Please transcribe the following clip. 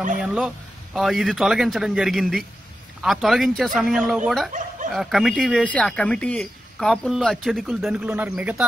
సమయంలో ఇది తొలగించడం జరిగింది. ఆ తొలగించే సమయంలో కూడా కమిటీ వేసి ఆ కమిటీ కాపుల్లో అత్యధికులు ధనికులు ఉన్నారు, మిగతా.